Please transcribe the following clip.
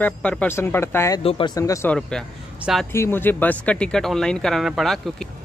पर पर्सन पड़ता है, 2 पर्सन का 100 रुपया। साथ ही मुझे बस का टिकट ऑनलाइन कराना पड़ा क्योंकि।